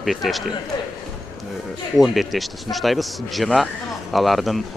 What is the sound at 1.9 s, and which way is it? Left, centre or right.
Speech, centre.